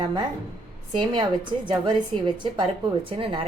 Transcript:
நம்ம சேமியா வச்சு, ஜவ்வரிசி வச்சு, பருப்பு வச்சுன்னு நிறைய.